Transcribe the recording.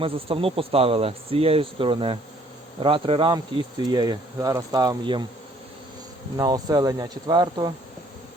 Ми заставну поставили з цієї сторони, три рамки і з цієї. Зараз ставимо їм на оселення четверту.